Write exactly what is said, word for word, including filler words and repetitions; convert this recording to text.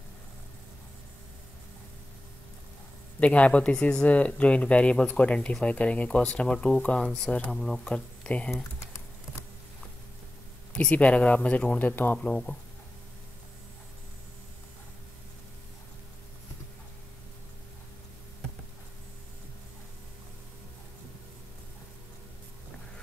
देखिए हाइपोथेसिस जो इन वेरिएबल्स को आइडेंटिफाई करेंगे। Question number two का आंसर हम लोग करते हैं, इसी पैराग्राफ में से ढूंढ देता हूँ आप लोगों को।